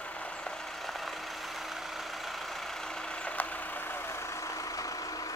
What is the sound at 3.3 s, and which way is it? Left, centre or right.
Vehicle, left.